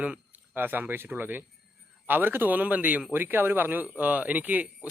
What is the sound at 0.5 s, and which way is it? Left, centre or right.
A man's voice, right.